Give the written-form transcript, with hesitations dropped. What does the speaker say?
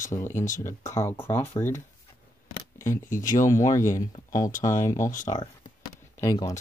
Little insert of Carl Crawford and a Joe Morgan all-time All-Star. Then go on.